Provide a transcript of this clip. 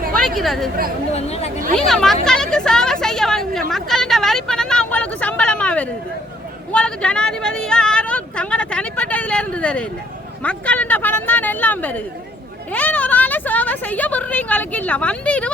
குறைக்கிறது. நீங்க மக்களுக்கு சேவை செய்ய வாங்க. மக்களின் வரி பணம் தான் உங்களுக்கு சம்பளமா வருது. உங்களுக்கு ஜனாதிபதி யாரோ தங்களோட தனிப்பட்ட இதுல இருந்து தெரியல, மக்களின் பணம் தான் எல்லாம் வருது. ஏன் ஒரு ஆளை சேவை செய்ய விடுறீங்களுக்கு இல்ல? வந்து.